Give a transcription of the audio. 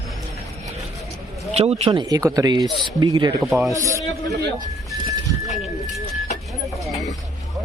1431 B grade કપાસ.